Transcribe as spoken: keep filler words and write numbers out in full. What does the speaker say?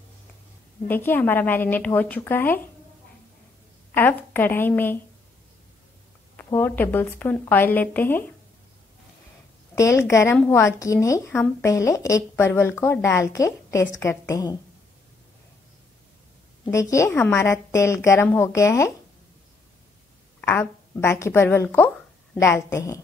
देखिए हमारा मैरिनेट हो चुका है। अब कढ़ाई में four tablespoon oil लेते हैं। तेल गरम हुआ कि नहीं, हम पहले एक परवल को डाल के टेस्ट करते हैं। देखिए हमारा तेल गरम हो गया है। अब बाकी परवल को डालते हैं।